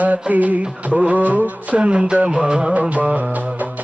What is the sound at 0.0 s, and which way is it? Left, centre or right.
Music, right.